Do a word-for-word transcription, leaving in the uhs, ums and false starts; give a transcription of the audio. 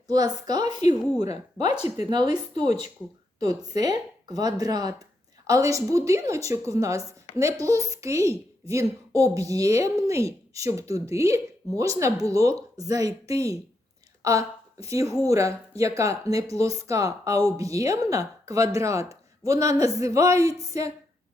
Пласка фігура, бачите, на листочку, то це квадрат. Але ж будиночок в нас не плоский, він об'ємний, щоб туди можна було зайти. А фігура, яка не плоска, а об'ємна, квадрат, вона називається.